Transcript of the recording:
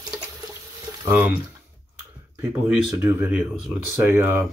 People who used to do videos would say,